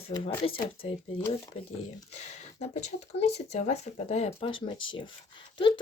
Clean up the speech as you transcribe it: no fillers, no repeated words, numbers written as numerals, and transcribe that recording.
Розвиватися в цей період події. На початку місяця у вас випадає паж мечів. Тут